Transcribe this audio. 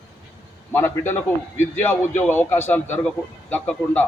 మన బిడ్డలకు విద్యా ఉద్యోగ అవకాశాలు దక్కకుండా.